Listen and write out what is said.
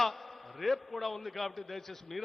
రేపు కూడా ఉంది. కాబట్టి దయచేసి మీరు.